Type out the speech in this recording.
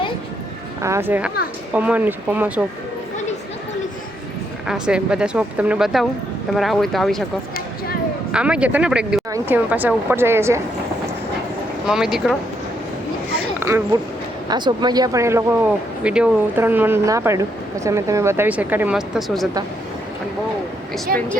આ છે પમાની, પમા શોપ. આ છે બધા શોપ, તમને બતાવું. તમારે આવવું હોય તો આવી શકો. આમાં ગયા હતા ને આપણે એક દિવસ. અહીંથી અમે પાછા ઉપર જઈએ છીએ, મમ્મી દીકરો. અમે બુટ આ શોપમાં ગયા, પણ એ લોકો વિડીયો ઉતરવાનું મને ના પાડ્યું. પછી અમે તમે બતાવી શકાય, મસ્ત શૂઝ હતા પણ બહુ એક્સપેન્સિવ.